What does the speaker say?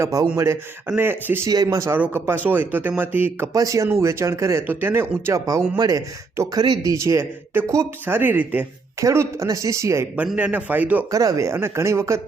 ભાવ મળે અને સીસીઆઈમાં સારો કપાસ હોય તો તેમાંથી કપાસિયાનું વેચાણ કરે તો તેને ઊંચા ભાવ મળે, તો ખરીદી છે તે ખૂબ સારી રીતે ખેડૂત અને સીસીઆઈ બંનેને ફાયદો કરાવે અને ઘણી વખત.